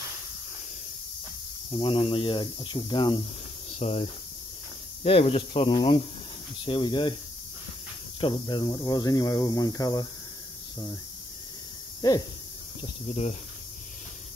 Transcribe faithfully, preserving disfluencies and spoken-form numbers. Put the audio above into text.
And one on the uh, actual gun. So yeah, we're just plodding along. We'll see how we go. It's got to look better than what it was anyway, all in one colour. So yeah, just a bit of a